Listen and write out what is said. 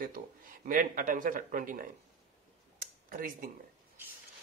तो मेरे अटेम्प्ट है 29 रीजनिंग में।